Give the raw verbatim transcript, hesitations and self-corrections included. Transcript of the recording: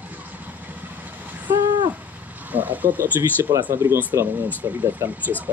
No, a kot oczywiście polazł na drugą stronę. Nie wiem, czy to widać tam przez.